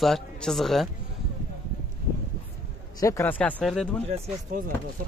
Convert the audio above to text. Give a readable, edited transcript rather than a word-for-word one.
Chizig'i. Shep, kraskasi qayerda edi buni? Kraskasi toza.